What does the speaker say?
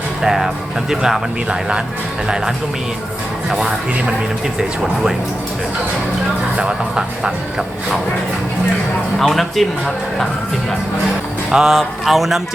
แต่น้ำจิ้มงามันมีหลายร้าน หลายๆร้านก็มี แต่ว่าที่นี่มันมีน้ำจิ้มเสฉวนด้วยเออ แต่ว่าต้องสั่งกับเขา เอาน้ำจิ้มครับ สั่งน้ำจิ้มหน่อย เอาน้ำ